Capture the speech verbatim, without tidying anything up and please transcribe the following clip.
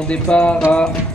Départ à.